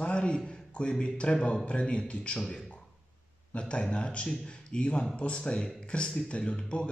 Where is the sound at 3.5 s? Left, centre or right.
Left.